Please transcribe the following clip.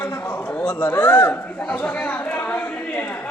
ও আল্লাহ রে।